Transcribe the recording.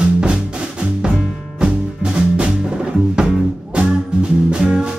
One girl.